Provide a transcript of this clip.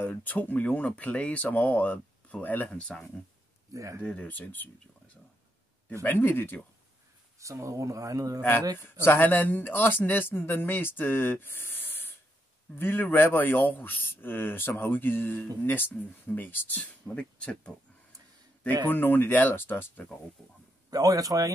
2 millioner plays om året på alle hans sange. Det er jo sindssygt jo, altså. Det er vanvittigt jo. Sådan noget rundt regnet i hvert fald, ikke? Så han er også næsten den mest vilde rapper i Aarhus, som har udgivet næsten mest. Var det ikke tæt på? Det er kun nogle af de allerstørste, der går over på ham. Jo, jeg tror, jeg er.